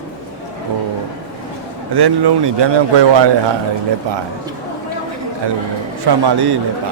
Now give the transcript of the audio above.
ဟိုအသည်းနှလုံးတွေပြန်ပြန်ကွဲသွားတဲ့ဟာတွေလည်းပါတယ်အဲ့လိုမျိုး trauma လေးတွေလည်းပါ။